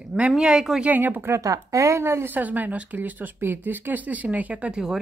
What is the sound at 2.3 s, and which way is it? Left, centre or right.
Speech, right.